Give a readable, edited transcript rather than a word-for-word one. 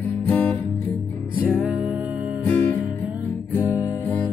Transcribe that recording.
Jangan.